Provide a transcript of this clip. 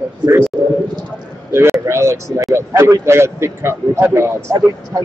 They got relics and they got thick cut rookie cards. Every 10.